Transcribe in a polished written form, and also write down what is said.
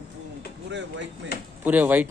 पूरे वाइट में। पूरे वाइट।